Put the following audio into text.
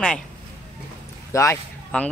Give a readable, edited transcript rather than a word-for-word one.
Này. Rồi phần.